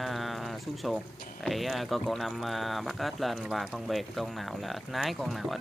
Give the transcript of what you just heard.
xuống xuồng để coi cô Năm bắt ếch lên và phân biệt con nào là ếch nái, con nào ếch.